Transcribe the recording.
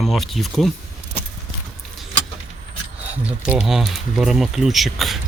Автівку. Для того беремо ключик.